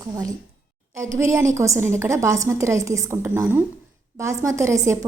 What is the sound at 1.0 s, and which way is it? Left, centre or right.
A woman's voice, centre.